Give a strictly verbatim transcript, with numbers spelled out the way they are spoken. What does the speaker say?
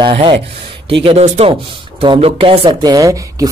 है। ठीक है दोस्तों, तो हम लोग कह सकते हैं कि।